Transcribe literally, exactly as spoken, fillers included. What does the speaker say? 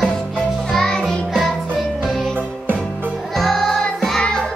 Шарика цветных.